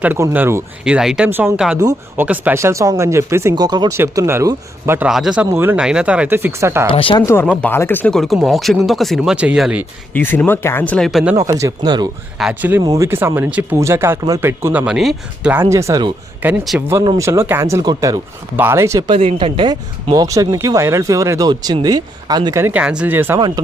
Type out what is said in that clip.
మాట్లాడుకుంటున్నారు. ఇది item song కాదు, ఒక స్పెషల్ సాంగ్ అని చెప్పేసి ఇంకొకరు కూడా చెప్తున్నారు. బట్ రాజాసాబ్ మూవీలో నయనతార అయితే ఫిక్స్ అట. ప్రశాంత్ వర్మ బాలకృష్ణ కొడుకు మోక్షజ్ఞతో ఒక సినిమా చెయ్యాలి, ఈ సినిమా క్యాన్సిల్ అయిపోయిందని ఒకరు చెప్తున్నారు. యాక్చువల్లీ మూవీకి సంబంధించి పూజా కార్యక్రమాలు పెట్టుకుందామని ప్లాన్ చేశారు, కానీ చివరి నిమిషంలో క్యాన్సిల్ కొట్టారు. బాలయ్య చెప్పేది ఏంటంటే మోక్షజ్ఞకి వైరల్ ఫీవర్ ఏదో వచ్చింది, అందుకని క్యాన్సిల్ చేసాం అంటున్నారు.